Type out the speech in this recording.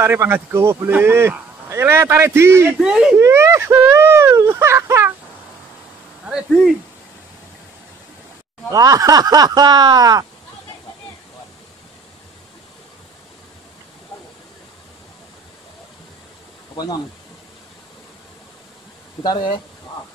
Tarik pangkat digawa boleh. Ayo le, tarik di. Tarik di. Apa nyong? Ditarik ya.